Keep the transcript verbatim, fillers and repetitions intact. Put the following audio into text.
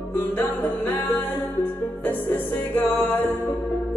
Und dann gemerkt, es ist egal.